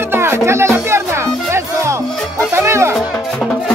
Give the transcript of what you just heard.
¡Échale la pierna! ¡Eso! ¡Hasta arriba!